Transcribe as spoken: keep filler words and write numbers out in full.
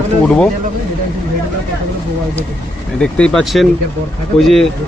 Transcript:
উঠবো। দেখতেই পাচ্ছেন ওই যে।